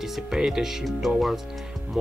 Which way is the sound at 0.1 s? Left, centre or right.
Centre.